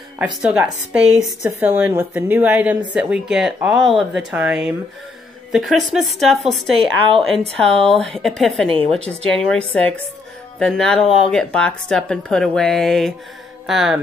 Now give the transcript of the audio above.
I've still got space to fill in with the new items that we get all of the time. The Christmas stuff will stay out until Epiphany, which is January 6th. Then that'll all get boxed up and put away.